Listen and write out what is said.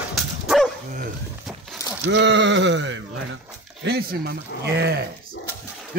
Good. Good, Rena. Finish it, mama. Yes.